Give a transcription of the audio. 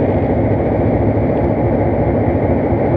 (no speech)